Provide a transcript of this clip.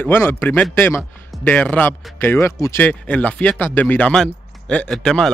Bueno, el primer tema de rap que yo escuché en las fiestas de Miramar, el tema de